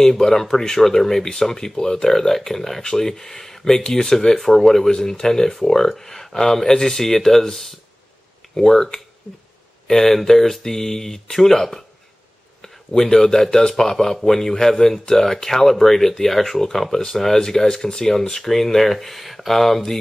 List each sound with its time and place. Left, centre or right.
0.0 s speech: centre
8.5 s speech: centre
9.8 s speech: centre